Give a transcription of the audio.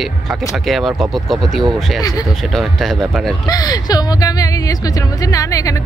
ফাঁকে ফাঁকে আবার কপত কপতিও বসে আছে, তো সেটাও একটা ব্যাপার আর কি। সৌম্যকে আমি আগে জিজ্ঞেস করছিলাম, বলছে না না এখানে।